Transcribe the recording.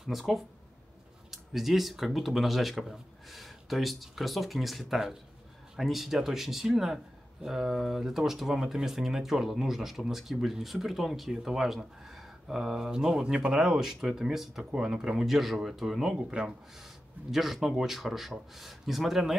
Носков. Здесь как будто бы наждачка прям. То есть кроссовки не слетают. Они сидят очень сильно. Для того, чтобы вам это место не натерло, нужно, чтобы носки были не супер тонкие, это важно. Но вот мне понравилось, что это место такое, оно прям удерживает твою ногу, прям держит ногу очень хорошо. Несмотря на